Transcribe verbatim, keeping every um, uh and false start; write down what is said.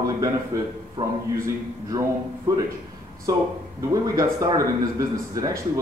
Benefit from using drone footage. So the way we got started in this business is it actually was